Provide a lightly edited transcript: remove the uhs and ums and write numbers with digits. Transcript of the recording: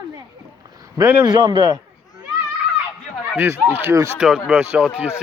Benim Can be. 1, 2, 3, 4, 5, 6, 7,